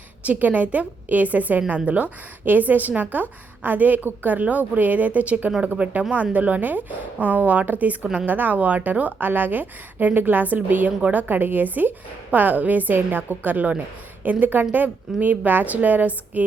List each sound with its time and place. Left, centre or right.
0.3 s a woman's voice: right